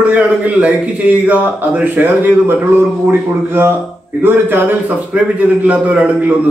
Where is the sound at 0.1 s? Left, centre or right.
Centre.